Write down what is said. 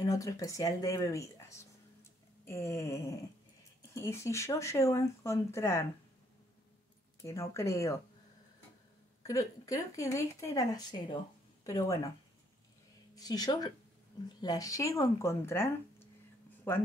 En otro especial de bebidas. Y si yo llego a encontrar, que no creo, creo que de esta era la cero, pero bueno, si yo la llego a encontrar, cuando